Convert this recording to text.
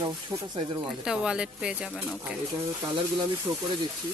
ছোট সাইজের ওয়ালেট একটা ওয়ালেট পেয়ে যাবেন। ওকে, আর এটার কালারগুলো আমি শো করে দিচ্ছি।